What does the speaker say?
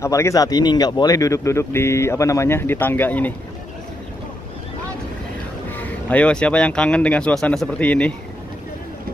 Apalagi saat ini nggak boleh duduk-duduk di apa namanya, di tangga ini. Ayo, siapa yang kangen dengan suasana seperti ini?